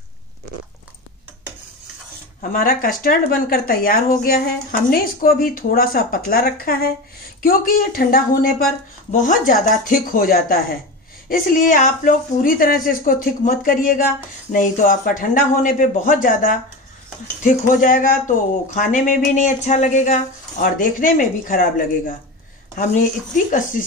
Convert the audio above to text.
हमारा कस्टर्ड बनकर तैयार हो गया है। हमने इसको अभी थोड़ा सा पतला रखा है क्योंकि ये ठंडा होने पर बहुत ज़्यादा थिक हो जाता है, इसलिए आप लोग पूरी तरह से इसको थिक मत करिएगा, नहीं तो आपका ठंडा होने पे बहुत ज़्यादा थिक हो जाएगा तो वो खाने में भी नहीं अच्छा लगेगा और देखने में भी ख़राब लगेगा। हमने इतनी।